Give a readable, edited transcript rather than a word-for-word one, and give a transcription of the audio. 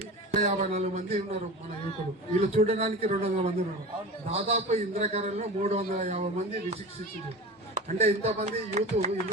54 మంది ఉన్నారు మన యువకులు. వీళ్ళు చూడడానికి 200 మంది ఉన్నారు. దాదాపు ఇంద్రకరణలో 350 మంది విశిక్షించారు. అంటే ఇంతమంది యూత్.